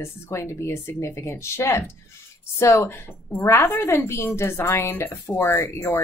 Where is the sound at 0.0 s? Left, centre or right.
Left.